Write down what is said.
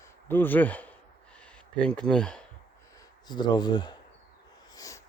Duży, piękny, zdrowy.